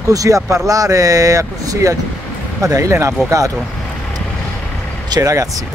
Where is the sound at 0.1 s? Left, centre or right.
Right.